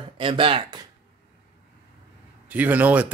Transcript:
and back. Do you even know what